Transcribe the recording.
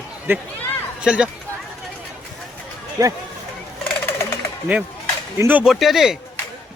They చల్ జా. ఏ name ఇందు బొట్టేది.